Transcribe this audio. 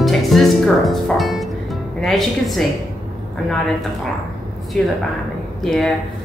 Texas Girls Farm. And as you can see, I'm not at the farm. If you look behind me, yeah.